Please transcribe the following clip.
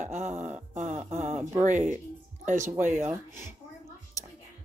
bread as well.